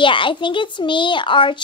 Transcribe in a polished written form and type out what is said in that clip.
Yeah, I think it's me, Archie.